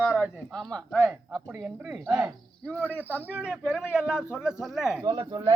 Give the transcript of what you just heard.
ஆமா. அப்படி என்று இவருடைய தம்பியுடைய பெருமை எல்லாம் சொல்ல சொல்ல சொல்ல சொல்ல.